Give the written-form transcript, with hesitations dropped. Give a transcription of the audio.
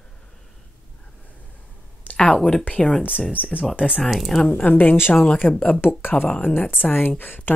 Outward appearances is what they're saying. And I'm being shown like a book cover, and that's saying, don't